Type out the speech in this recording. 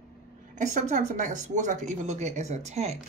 And sometimes the Knight of Swords I could even look at as attack.